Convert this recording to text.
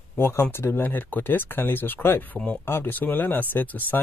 Welcome to the Blind Headquarters. Kindly subscribe for more updates. So Milan are set to sign.